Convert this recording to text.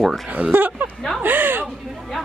No.